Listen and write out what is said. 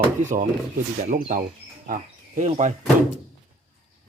อบที่สองเพื่อที่จะลงเตาอ่ะเทลงไป